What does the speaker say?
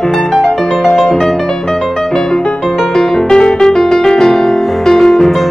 (no speech)